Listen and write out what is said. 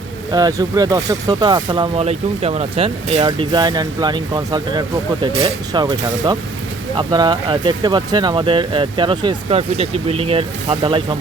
সুপ্রিয় দর্শক শ্রোতা, আসসালামু আলাইকুম। কেমন আছেন? AR design and planning কনসালটেন্টের পক্ষ থেকে সবাইকে স্বাগতম। আপনারা দেখতে পাচ্ছেন আমাদের 1300 স্কোয়ার ফিট একটি বিল্ডিংয়ের ছাদ ঢালাই।